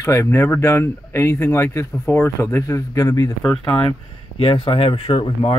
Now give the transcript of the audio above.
So I've never done anything like this before, so this is going to be the first time. Yes, I have a shirt with